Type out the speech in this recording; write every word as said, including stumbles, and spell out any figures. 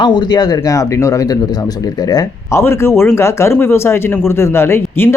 உறுதியாக இருக்கேன் அப்படின்னு ரவீந்திரன் துரைசாமி சொல்லியிருக்காரு. அவருக்கு ஒழுங்கா கரும்பு விவசாய சின்னம் கொடுத்திருந்தாலே இந்த